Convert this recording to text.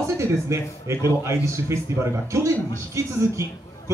せてですね、このアイリッシュフェスティバルが去年に引き続き。